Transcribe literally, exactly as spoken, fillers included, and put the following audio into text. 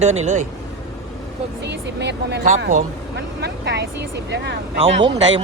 เดินนี่เลย สี่สิบเมตรบ่แม่น ครับผม มันมันไกลสี่สิบเลยค่ะ เอามุมใด